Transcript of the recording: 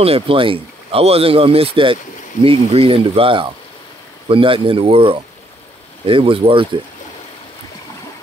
On that plane. I wasn't gonna miss that meet and greet in Davao for nothing in the world. It was worth it.